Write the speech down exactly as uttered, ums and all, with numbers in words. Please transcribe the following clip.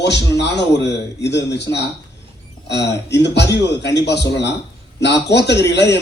எமோஷனலான ஒரு இது இருந்துச்சுன்னா ஆஹ் இந்த பதிவு கண்டிப்பாக சொல்லலாம். நான் கோத்தகிரியில்.